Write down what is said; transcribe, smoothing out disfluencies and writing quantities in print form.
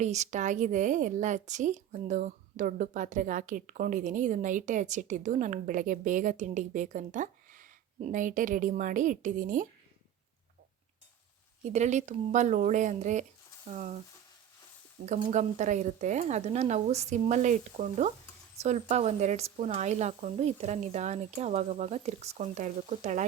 ಇಷ್ಟ ಆಗಿದೆ. ಎಲ್ಲ ಹಚ್ಚಿ ಒಂದು ದೊಡ್ಡ ಪಾತ್ರೆಗೆ ಹಾಕಿ ಇಟ್ಕೊಂಡಿದ್ದೀನಿ. ಇದು ನೈಟೇ ಹಚ್ಚಿಟ್ಟಿದ್ದು, ನನಗೆ ಬೆಳಗ್ಗೆ ಬೇಗ ತಿಂಡಿಗೆ ಬೇಕಂತ ನೈಟೇ ರೆಡಿ ಮಾಡಿ ಇಟ್ಟಿದ್ದೀನಿ. ಇದರಲ್ಲಿ ತುಂಬ ಲೋಳೆ ಅಂದರೆ ಗಮ್ ಗಮ್ ಥರ ಇರುತ್ತೆ. ಅದನ್ನು ನಾವು ಸಿಮ್ಮಲ್ಲೇ ಇಟ್ಕೊಂಡು ಸ್ವಲ್ಪ ಒಂದೆರಡು ಸ್ಪೂನ್ ಆಯಿಲ್ ಹಾಕ್ಕೊಂಡು ಈ ಥರ ನಿಧಾನಕ್ಕೆ ಅವಾಗವಾಗ ತಿರುಗಿಸ್ಕೊತಾ ಇರಬೇಕು. ತಳ.